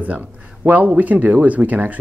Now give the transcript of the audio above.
Them? Well, what we can do is we can actually